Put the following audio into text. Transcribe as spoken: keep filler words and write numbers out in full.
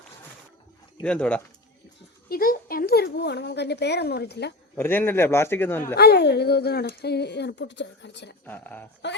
ഇതെന്തോടാ? ഇത് എന്തൊരു പൂവാണ്, നമുക്ക് അതിന്റെ പേരൊന്നും അറിയത്തില്ല. ഒറിജിനൽ അല്ലേ? പ്ലാസ്റ്റിക് ഒന്നും അല്ല. അല്ല അല്ല, ഇത് ഇതാണ്, ഞാൻ പൊട്ടിച്ച് കാണിച്ചു തരാം. ആ ആ.